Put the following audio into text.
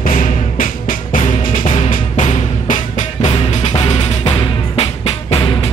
(no speech)